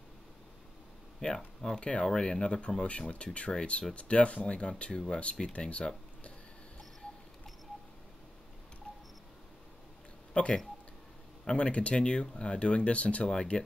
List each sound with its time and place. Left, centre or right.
1.2 s speech: centre
2.0 s speech: centre
8.9 s camera: left
10.4 s speech: left
13.3 s speech: left